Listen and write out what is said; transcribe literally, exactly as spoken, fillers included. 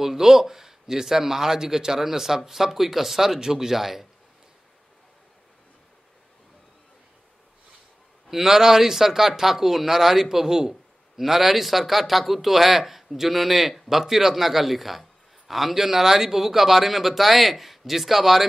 बोल दो जिससे महाराज जी के चरण में सब सब कोई का सर झुक जाए। नरहरि सरकार ठाकुर, नरहरि प्रभु, नरहरि सरकार ठाकुर तो है जिन्होंने भक्ति रत्नाकर लिखा है। हम जो नरहरि प्रभु का बारे में बताएं, जिसका बारे।